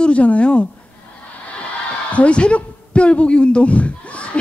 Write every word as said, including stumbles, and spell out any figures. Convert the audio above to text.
누르잖아요. 거의 새벽별 보기 운동.